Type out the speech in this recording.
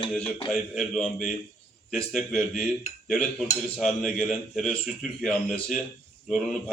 Recep Tayyip Erdoğan Bey'in destek verdiği devlet politikası haline gelen terörsüz Türkiye hamlesi zorunlu.